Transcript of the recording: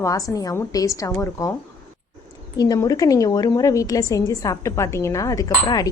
வாசனையாகவும் டேஸ்ட்டாகவும் இருக்கும். இந்த முறுக்கை நீங்கள் ஒரு முறை வீட்டில் செஞ்சு சாப்பிட்டு பார்த்தீங்கன்னா அதுக்கப்புறம்.